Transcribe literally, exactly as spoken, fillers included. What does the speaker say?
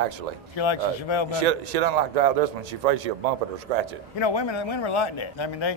Actually. She likes the Chevelle better? She, she doesn't like to drive this one. She's afraid she'll bump it or scratch it. You know, women, women are like that. I mean, they,